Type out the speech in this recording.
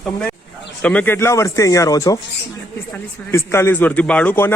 તમે કેટલા વર્ષથી અહીંયા રહો છો? 45 વર્ષ. 45 વર્ષથી. ભાડું કોના?